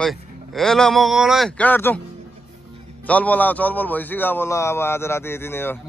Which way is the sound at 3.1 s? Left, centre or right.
Centre.